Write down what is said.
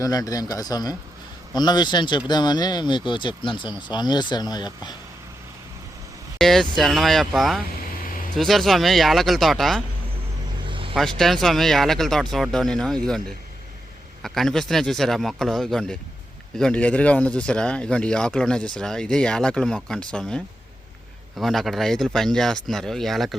లాంటిది ఏం కాదు స్వామి, ఉన్న విషయాన్ని చెప్దామని మీకు చెప్తున్నాను స్వామి. స్వామి శరణమయ్యప్ప, శరణమయ్యప్ప. చూసారు స్వామి యాలకుల తోట? ఫస్ట్ టైం స్వామి యాలకుల తోట చూడడం నేను. ఇదిగోండి ఆ కనిపిస్తున్నాయి చూసారా మొక్కలు. ఇదిగోండి ఇదిగోండి ఎదురుగా ఉంది చూసారా. ఇదిగోండి ఈ ఆకులు ఉన్నాయి చూసారా. ఇదే యాలకుల మొక్క అంట స్వామి. ఇదిగోండి అక్కడ రైతులు పని చేస్తున్నారు యాలకులు.